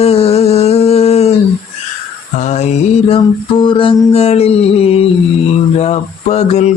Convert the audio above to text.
ആയിരം പുറങ്ങളിൽ രാപ്പകൽ.